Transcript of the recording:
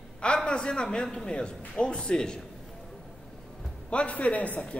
armazenamento mesmo. Ou seja, qual a diferença aqui?